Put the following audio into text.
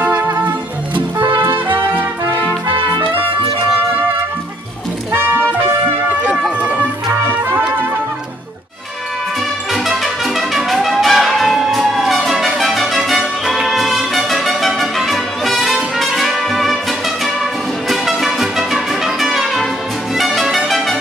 (no speech)